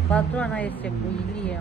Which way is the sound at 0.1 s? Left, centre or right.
Centre.